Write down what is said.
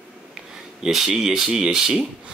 Yu si, yu si, yu si.